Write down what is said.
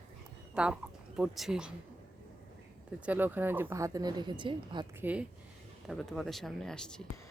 তাপ পড়ছে। তো চলো, ওখানে যে ভাত এনে রেখেছি, ভাত খেয়ে তারপর তোমাদের সামনে আসছি।